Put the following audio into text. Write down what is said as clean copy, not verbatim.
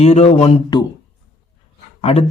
012. அடுத்து.